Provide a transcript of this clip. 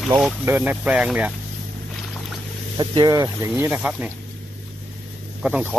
เราเดินในแปลงเนี่ย ถ้าเจออย่างนี้นะครับนี่ ก็ต้องถอย